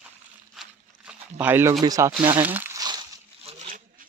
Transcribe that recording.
भाई लोग भी साथ में आए हैं।